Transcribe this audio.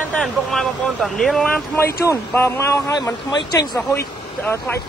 តែពុកម៉ែបងប្អូនតានាឡានថ្មីជូនបើមកហើយមិនថ្មីចេញសហុយថ្លៃ។